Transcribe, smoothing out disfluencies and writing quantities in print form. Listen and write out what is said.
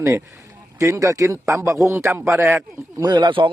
นี่ กินก็กินตำบักหุ่งจ้ำปลาแดก มื้อละสอง